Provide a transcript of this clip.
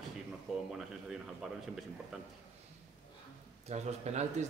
Irnos con buenas sensaciones al parón siempre es importante. Tras los penaltis.